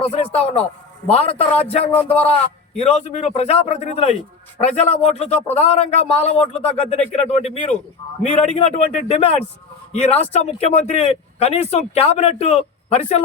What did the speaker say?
ప్రశ్నిస్తా ఉన్నాం. భారత రాజ్యాంగం ద్వారా ఈ రోజు మీరు ప్రజాప్రతినిధులై ప్రజల ఓట్లతో, ప్రధానంగా మాల ఓట్లతో గద్దెనెక్కినటువంటి మీరు అడిగినటువంటి డిమాండ్స్ ఈ రాష్ట్ర ముఖ్యమంత్రి కనీసం క్యాబినెట్ పరిశీలన.